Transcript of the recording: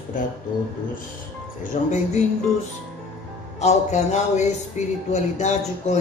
Para todos. Sejam bem-vindos ao canal Espiritualidade com